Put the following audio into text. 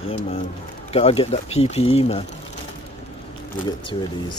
Yeah, man. Gotta get that PPE, man. We'll get two of these.